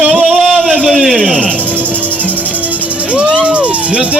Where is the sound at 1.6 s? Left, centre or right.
Right.